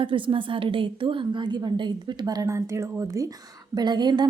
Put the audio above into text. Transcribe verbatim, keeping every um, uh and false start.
Christmas holiday ಇತ್ತು, ಹಾಗಾಗಿ one day ಇದ್ಬಿಟ್ಟು ಬರೋಣ ಅಂತೇಳಿ ಹೋದ್ವಿ. ಬೆಳಗ್ಗೆಯಿಂದ.